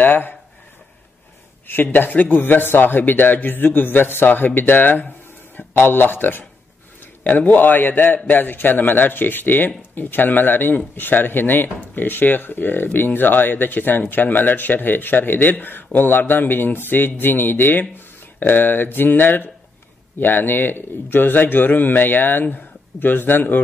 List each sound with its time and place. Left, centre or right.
0.0 s speech: left
1.7 s speech: left